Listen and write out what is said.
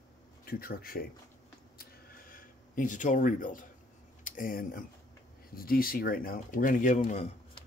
Two truck shape. Needs a total rebuild. And it's DC right now. We're going to give him a